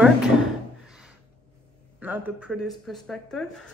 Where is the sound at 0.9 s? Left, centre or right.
Centre.